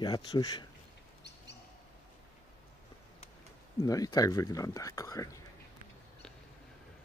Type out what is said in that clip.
Jacuś. No i tak wygląda, kochani.